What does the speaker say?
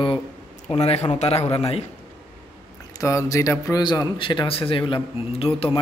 ওনার এখনও তাড়াহুড়া নাই। তো যেটা প্রয়োজন সেটা হচ্ছে যে এগুলা দ্রুত।